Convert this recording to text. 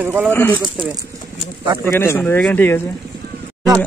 কলা পাতা করতে হবে। এখানে সুন্দর, এখানে ঠিক আছে।